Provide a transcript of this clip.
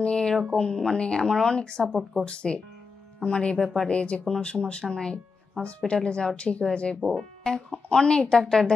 উনি এরকম মানে আমার অনেক সাপোর্ট করছে আমার এই ব্যাপারে, যে কোনো সমস্যা নাই, হসপিটালে যাও ঠিক হয়ে যাইবো। এখন অনেক ডাক্তার।